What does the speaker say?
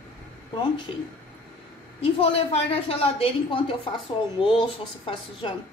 Prontinho. E vou levar na geladeira enquanto eu faço o almoço, ou se faço o jantar.